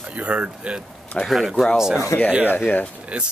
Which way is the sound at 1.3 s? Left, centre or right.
Centre.